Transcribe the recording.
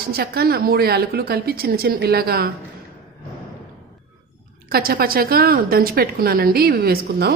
చెక్క 3 యాలకులు కలిపి చిన్న చిన్న ఇలాగా కచ్చపచ్చగా దంచి పెట్టుకున్నానండి. ఇవి వేసుకుందాం.